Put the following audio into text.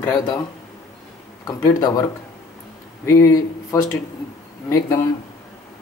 Complete the work. We first make them.